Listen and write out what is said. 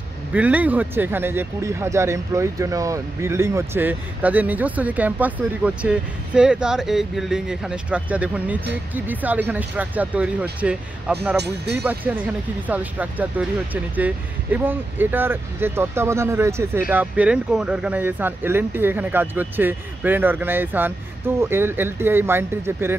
Building হচ্ছে এখানে, যে 20,000 এমপ্লয়ির জন্য বিল্ডিং হচ্ছে, তাদের নিজস্ব যে ক্যাম্পাস তৈরি করছে সে তার এই বিল্ডিং এখানে স্ট্রাকচার দেখুন নিচে কি বিশাল এখানে স্ট্রাকচার তৈরি হচ্ছে, আপনারা বুঝতেই পারছেন এখানে কি বিশাল স্ট্রাকচার তৈরি হচ্ছে নিচে। এবং এটার যে তত্ত্বাবধানে রয়েছে সেটা parent organisation LNT এখানে কাজ করছে, পেরেন্ট অর্গানাইজেশান। তো LTI মাইন্ডট্রির যে পেরেন্ট।